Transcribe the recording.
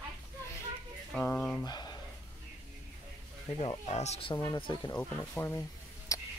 Maybe I'll ask someone if they can open it for me.